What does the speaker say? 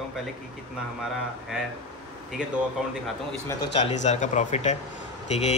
हूँ पहले कि कितना हमारा है, ठीक है। दो अकाउंट दिखाता हूँ, इसमें तो 40,000 का प्रॉफिट है, ठीक है।